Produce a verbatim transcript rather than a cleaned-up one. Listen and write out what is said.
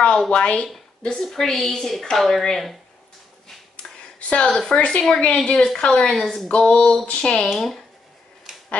All white. This is pretty easy to color in. So the first thing we're gonna do is color in this gold chain. I